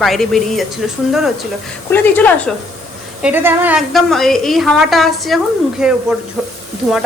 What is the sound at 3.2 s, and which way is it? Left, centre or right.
A woman's voice, centre.